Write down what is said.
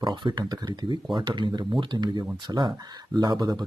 Profit ಅಂತ ಕರಿತೀವಿ. Quarterly ಅಂದರೆ 3 ತಿಂಗಳಿಗೆ ಒಂದ್ಸಲ ಲಾಭದ ಬಗ್ಗೆ.